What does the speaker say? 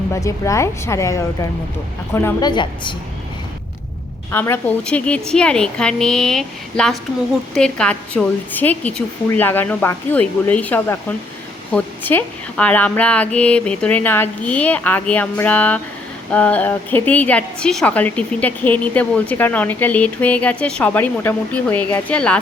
বাজে প্রায় 11:30টার মতো। এখন আমরা যাচ্ছি। আমরা পৌঁছে গেছি আর এখানে লাস্ট মুহূর্তের কাজ চলছে, কিছু ফুল লাগানো বাকি, ওইগুলোই সব এখন হচ্ছে। আর আমরা আগে ভেতরে না গিয়ে আগে আমরা খেতেই যাচ্ছি। সকালে টিফিনটা খেয়ে নিতে বলছে, কারণ অনেকটা লেট হয়ে গেছে, সবারই মোটামুটি হয়ে গেছে। লাস্ট।